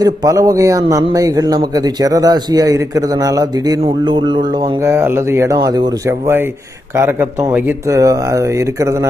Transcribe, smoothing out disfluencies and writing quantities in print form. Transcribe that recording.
பல வகையான நன்மைகள் நமக்கு அது சரராசியாக இருக்கிறதுனால திடீர்னு உள்ளூரில் உள்ளவங்க அல்லது இடம் அது ஒரு செவ்வாய் காரகத்துவம் வகித்து இருக்கிறதுனால.